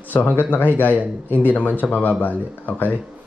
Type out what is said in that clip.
So hanggat nakahiga yan, hindi naman siya mababali. Okay?